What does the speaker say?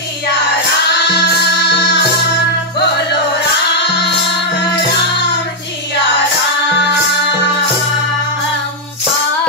Siya Ram, बोलो राम राम सिया राम।